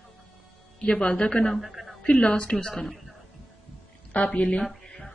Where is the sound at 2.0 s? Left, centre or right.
Left.